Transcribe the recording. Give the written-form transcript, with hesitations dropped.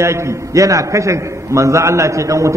Yaƙi yana kashe, manzo Allah ce dan wuta.